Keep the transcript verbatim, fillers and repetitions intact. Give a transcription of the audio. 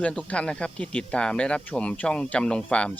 พื่อนทุกท่านนะครับที่ติดตามได้รับชมช่องจำนงฟาร์ม